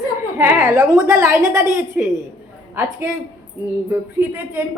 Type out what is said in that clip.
হ্যাঁ, লবঙ্গদা লাইনে দাঁড়িয়েছে আজকে ফ্রিতে চেন।